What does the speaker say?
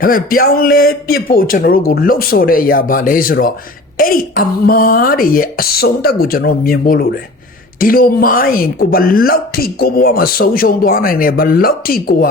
ဒါပေမဲ့ပြောင်းလဲပစ်ဖို့ကျွန်တော်တို့ကိုလှုံ့ဆော်တဲ့အရာဘာလဲဆိုတော့အဲ့ဒီအမှားတွေရဲ့အဆုံးသတ်ကိုကျွန်တော်မြင်ဖို့လိုတယ်ဒီလိုမှားရင်ကိုဘလောက်ထိကိုဘဝမှာဆုံးရှုံးသွားနိုင်တယ်ဘလောက်ထိကိုက။